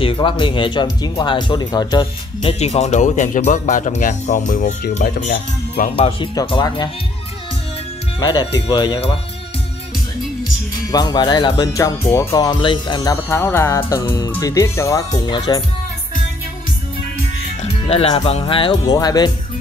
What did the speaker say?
Triệu các bác liên hệ cho em Chiến qua hai số điện thoại trên. Nếu chuyển khoản đủ thì em sẽ bớt 300 ngàn, còn 11 triệu 700 ngàn, vẫn bao ship cho các bác nhé. Máy đẹp tuyệt vời nha các bác. Vâng, và đây là bên trong của con âm ly, em đã tháo ra từng chi tiết cho các bác cùng xem. Đây là phần hai ốp gỗ hai bên.